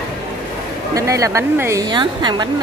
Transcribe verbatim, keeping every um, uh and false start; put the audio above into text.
Bên đây là bánh mì nhá, hàng bánh mì.